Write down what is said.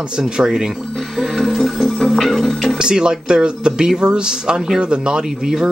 Concentrating. See, like, there's the beavers on here, the naughty beavers.